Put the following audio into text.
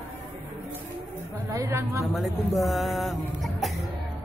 Assalamualaikum, Mbak.